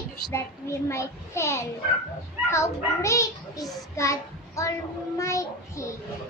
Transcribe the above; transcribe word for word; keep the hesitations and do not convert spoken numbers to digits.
That we might tell how great is God Almighty.